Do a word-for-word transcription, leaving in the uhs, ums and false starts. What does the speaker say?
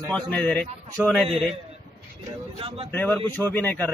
Response नहीं दे रहे, show नहीं दे रहे, ड्राइवर को शो भी नहीं कर रहे।